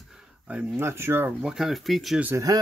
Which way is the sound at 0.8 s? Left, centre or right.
Right.